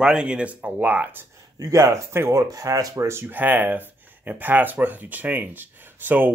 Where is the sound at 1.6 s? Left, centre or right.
Right.